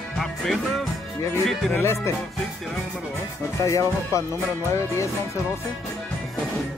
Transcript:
Apenas. Sí, el este. Sí, tiene el número 2. Ahorita ya vamos para el número 9, 10, 11, 12.